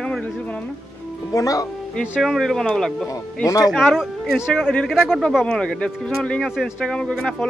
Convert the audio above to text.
Reel চিল বনাম না? বনাও। ইনষ্টাগ্ৰাম ৰিল বনাব লাগিব। বনাও। আৰু ইনষ্টাগ্ৰাম ৰিল কেইটা ক'ত পাব আপোনালোকে? ডেছক্ৰিপশ্যনত লিংক আছে, ইনষ্টাগ্ৰামত গৈ কিনে ফ'ল'।